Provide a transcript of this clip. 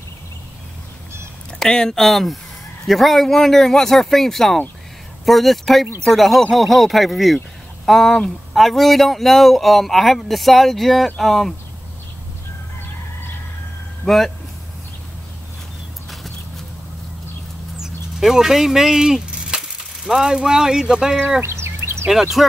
And you're probably wondering what's our theme song for this for the Ho Ho Ho pay-per-view. I really don't know. I haven't decided yet. But it will be me, my Wowie the Bear, and a trip.